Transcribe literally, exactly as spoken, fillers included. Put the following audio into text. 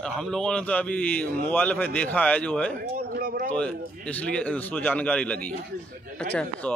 हम लोगों ने तो अभी मोबाइल पे देखा है जो है, तो इसलिए उसको जानकारी लगी। अच्छा। तो।